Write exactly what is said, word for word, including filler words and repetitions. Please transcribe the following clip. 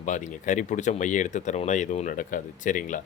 நம்பாதீங்க. கறி பிடிச்ச மையம் எடுத்து தரவனா எதுவும் நடக்காது, சரிங்களா?